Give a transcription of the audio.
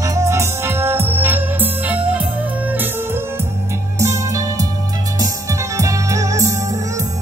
(no speech)